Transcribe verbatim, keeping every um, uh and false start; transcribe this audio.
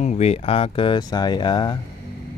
W A ke saya.